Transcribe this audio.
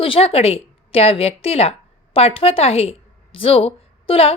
तुझ्याकडे त्या व्यक्तीला पाठवत आहे जो तुला.